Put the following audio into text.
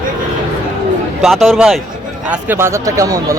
তো আতাউর ভাই, আজকের বাজারটা কেমন বলো?